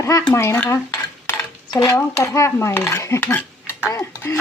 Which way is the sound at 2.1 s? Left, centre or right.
Left.